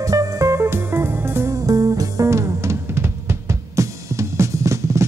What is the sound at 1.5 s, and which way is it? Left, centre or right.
Music, right.